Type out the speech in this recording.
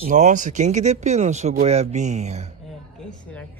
Nossa, quem que depilou sua goiabinha? É, quem será que